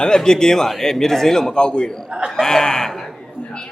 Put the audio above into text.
ဒါပေမဲ့အပြစ်ကင်းပါတယ်မြေတစင်းလို့မကောက်ကွေးတော့အာ။